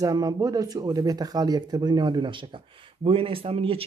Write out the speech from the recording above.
ئەنجاممان بۆ دەرچوو، ئەو دەبێتە خاڵی یەکتربڕی نێوان دوو نەخشەکە. بۆ وێنە ئێستا من یەکی.